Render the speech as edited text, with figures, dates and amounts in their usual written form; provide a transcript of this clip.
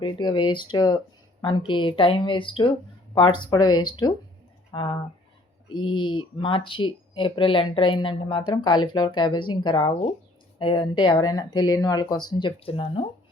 కంప్లీట్గా వేస్ట్, మనకి time waste, parts కూడా వేస్ట్. ఈ మార్చి ఏప్రిల్ ఎంటర్ అయిందంటే మాత్రం కాలీఫ్లవర్, క్యాబేజీ ఇంకా రావు. అంటే ఎవరైనా తెలియని వాళ్ళ కోసం చెప్తున్నాను.